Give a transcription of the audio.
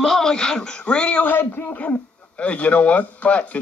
Mom, I got Radiohead Dink. Hey, you know what? What?